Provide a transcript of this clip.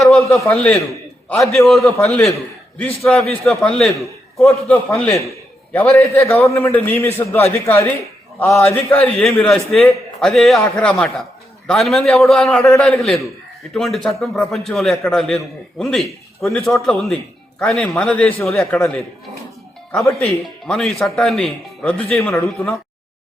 వాళ్ళతో పని లేదు, ఆర్డీఓతో పని లేదు, రిజిస్టర్ ఆఫీస్తో పని లేదు, కోర్టుతో పని లేదు. ఎవరైతే గవర్నమెంట్ నియమిస్తుందో అధికారి, ఆ అధికారి ఏమి రాస్తే అదే ఆఖరా మాట. దాని మీద ఎవడు అని అడగడానికి లేదు. ఇటువంటి చట్టం ప్రపంచంలో ఎక్కడా లేదు. ఉంది, కొన్ని చోట్ల ఉంది, కానీ మన దేశంలో ఎక్కడా లేదు. కాబట్టి మనం ఈ చట్టాన్ని రద్దు చేయమని అడుగుతున్నాం.